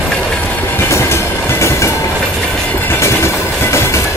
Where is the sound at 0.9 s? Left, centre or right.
Left.